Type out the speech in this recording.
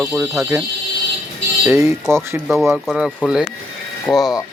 করে থাকেন। এই ককশিট ব্যবহার করার ফলে।